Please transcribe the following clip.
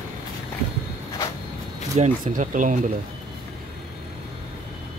ജെൻസിന്റെ ഷർട്ടെല്ലാം ഉണ്ടല്ലേ.